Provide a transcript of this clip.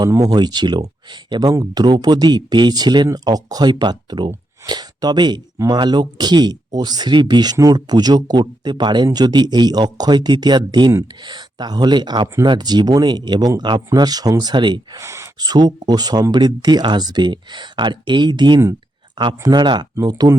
জন্ম হয়েছিল এবং দ্রৌপদী পেয়েছিলেন অক্ষয় পাত্র। তবে মা লক্ষ্মী ও শ্রী বিষ্ণুর পুজো করতে পারেন যদি এই অক্ষয় তৃতীয়ার দিন, তাহলে আপনার জীবনে এবং আপনার সংসারে সুখ ও সমৃদ্ধি আসবে। আর এই দিন আপনারা নতুন।